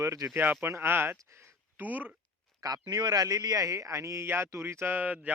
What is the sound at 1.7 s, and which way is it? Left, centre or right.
Speech, right.